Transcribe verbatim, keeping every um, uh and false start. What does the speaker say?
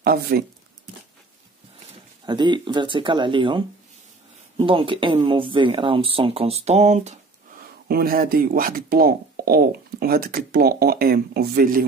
À V، هادي verticale عليهم. Donc M و V راهم sont constantes. ومن هادي واحد ال plan O وهداك ال plan O M و V اللي.